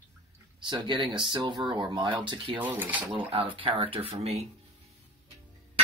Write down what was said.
So getting a silver or mild tequila was a little out of character for me.